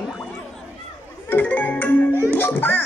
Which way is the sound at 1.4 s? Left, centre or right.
Left.